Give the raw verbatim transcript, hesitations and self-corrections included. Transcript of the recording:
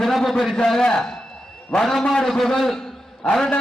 சிறப்பு பரிசாக வடமாடு புகழ்.